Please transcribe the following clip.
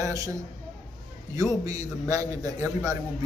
Fashion, you'll be the magnet that everybody will be.